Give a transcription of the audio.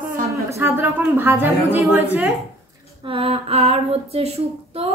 সাত রকম ভাজাভুজি হয়েছে, আর হচ্ছে শুক্তো।